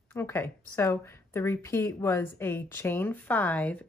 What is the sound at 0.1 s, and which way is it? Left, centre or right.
Speech, centre.